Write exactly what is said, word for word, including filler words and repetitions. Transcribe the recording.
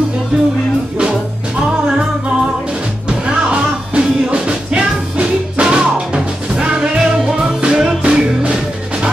Can do me good on and on. Now I feel ten feet tall. Sunny one, two, two.